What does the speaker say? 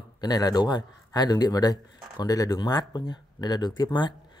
Cái này là đấu hai đường điện vào đây, còn đây là đường mát bác nhé, đây là đường tiếp mát.